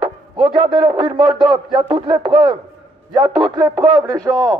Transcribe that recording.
Regardez le film Hold Up, il y a toutes les preuves. Il y a toutes les preuves, les gens.